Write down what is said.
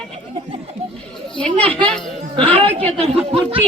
என்ன ஆரோக்கியத்தோட குட்டி.